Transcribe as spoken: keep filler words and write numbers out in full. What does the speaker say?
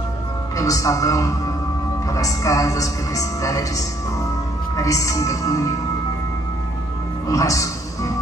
Pelo salão, pelas casas, pelas cidades, parecida comigo. Um rascunho.